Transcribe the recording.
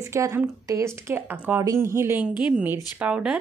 इसके बाद हम टेस्ट के अकॉर्डिंग ही लेंगे मिर्च पाउडर।